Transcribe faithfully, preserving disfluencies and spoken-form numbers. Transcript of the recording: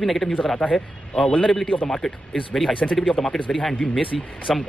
भी negative news अगर आता है, vulnerability of the market is very high, sensitivity of the market is very high and we may see some.